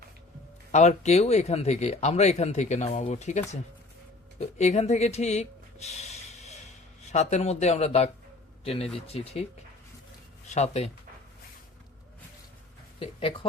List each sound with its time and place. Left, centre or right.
0.7 s speech: left
10.5 s speech: left
13.0 s speech: left